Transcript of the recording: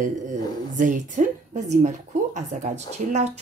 ዘይትን በዚህ መልኩ አዘጋጅቼላችሁ።